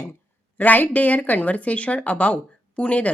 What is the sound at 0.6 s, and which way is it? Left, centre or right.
Speech, left.